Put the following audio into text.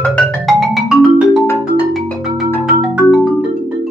(no speech)